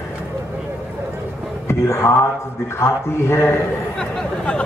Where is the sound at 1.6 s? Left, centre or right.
Left.